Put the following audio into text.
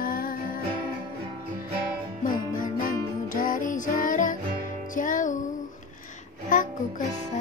Memandangmu dari jarak jauh, aku kesal.